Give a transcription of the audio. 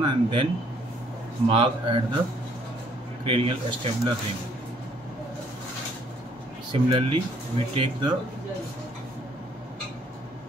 And then mark at the cranial acetabular rim. Similarly, we take the